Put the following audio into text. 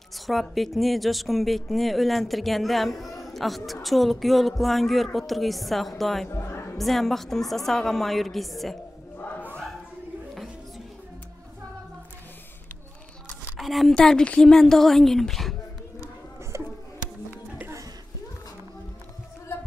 Suhrobbekni, Jo'shqinbekni uylantirganda ham aqtiq cho'liq yo'liqlarni ko'rib o'tirg'izsa Xudoyim. Biz ham baxtimizda sog' omon yurgizsa. Anamni tabriklayman tug'ilgan kuni bilan.